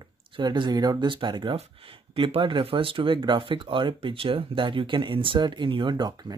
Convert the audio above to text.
So let us read out this paragraph. Clipart refers to a graphic or a picture that you can insert in your document.